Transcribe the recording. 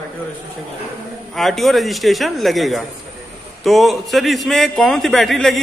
RTO registration लगेगा। तो sir इसमें कौन सी बैटरी लगी?